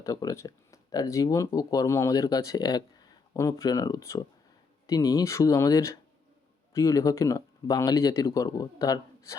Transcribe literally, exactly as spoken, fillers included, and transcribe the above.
করেছে। তার জীবন ও কর্ম আমাদের কাছে এক অনুপ্রেরণার উৎস। তিনি শুধু আমাদের প্রিয় লেখকই নয়, বাঙালি জাতির গর্ব। তার।